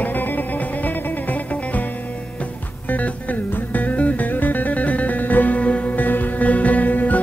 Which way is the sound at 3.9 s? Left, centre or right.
Left.